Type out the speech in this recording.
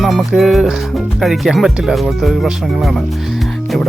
നമുക്ക് കഴിക്കാൻ പറ്റില്ല, അതുപോലത്തെ ഒരു ഭക്ഷണങ്ങളാണ് ഇവിടെ.